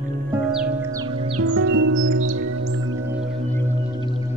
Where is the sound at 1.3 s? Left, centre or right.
Right.